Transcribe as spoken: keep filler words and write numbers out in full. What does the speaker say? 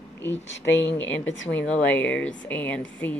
each thing in between the layers and see.